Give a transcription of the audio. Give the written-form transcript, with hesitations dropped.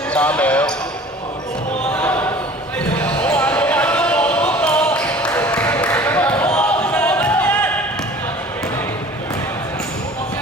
3秒。